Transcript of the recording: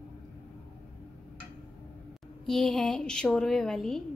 ये है शोरवे वाली।